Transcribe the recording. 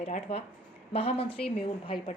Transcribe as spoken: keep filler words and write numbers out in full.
રાઠવા, મહામંત્રી મેહુલભાઈ પટેલ.